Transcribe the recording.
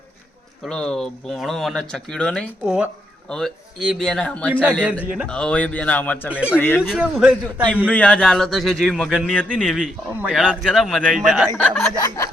પેલો ભોણો અને ચકીડો નહીં? ઓવા. હવે એ બેના સમાચાર લેતા. એમના ઘેર જઈએ ને? હવે એ બેના સમાચાર લેતા આવીએ. એમનું કેવું હોય જોતા આવીએ. એમનું યાદ હાલત છે જેવી મગનની હતી ને એવી. ઓ, મજા હેડો જ ખરા, મજા આવી જાય. મજા આવી જાય, મજા આવી જાય.